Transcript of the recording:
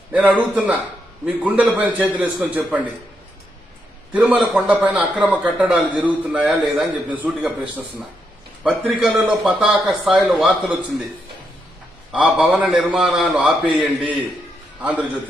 నేను అడుగుతున్నా, మీ గుండెల పైన చేతులు వేసుకొని చెప్పండి, తిరుమల కొండపైన అక్రమ కట్టడాలు జరుగుతున్నాయా లేదా అని చెప్పి నేను సూటిగా ప్రశ్నిస్తున్నా. పత్రికలలో పతాక స్థాయిలో వార్తలు వచ్చింది, ఆ భవన నిర్మాణాలు ఆపేయండి, ఆంధ్రజ్యోతి.